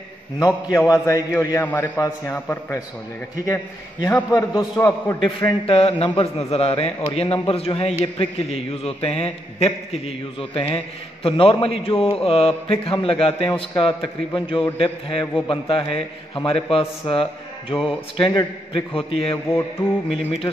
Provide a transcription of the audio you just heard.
Knock की आवाज़ आएगी और यह हमारे पास यहाँ पर प्रेस हो जाएगा। ठीक है, यहाँ पर दोस्तों आपको डिफरेंट नंबर्स नज़र आ रहे हैं और ये नंबर्स जो हैं ये प्रिक के लिए यूज़ होते हैं, डेप्थ के लिए यूज़ होते हैं। तो नॉर्मली जो प्रिक हम लगाते हैं उसका तकरीबन जो डेप्थ है वो बनता है हमारे पास जो स्टैंडर्ड प्रिक होती है वो 2 मिलीमीटर।